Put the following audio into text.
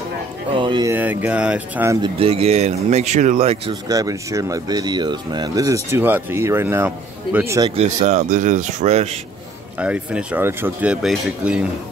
Oh yeah, guys, time to dig in. Make sure to like, subscribe, and share my videos, man. This is too hot to eat right now, but check this out. This is fresh. I already finished the artichoke dip, basically.